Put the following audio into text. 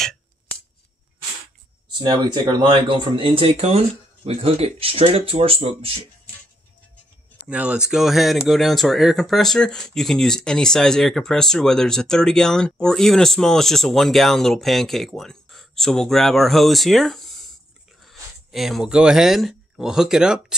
So now we can take our line going from the intake cone, we can hook it straight up to our smoke machine. Now let's go ahead and go down to our air compressor. You can use any size air compressor, whether it's a 30 gallon or even as small as just a 1 gallon little pancake one. So we'll grab our hose here and we'll go ahead and we'll hook it up.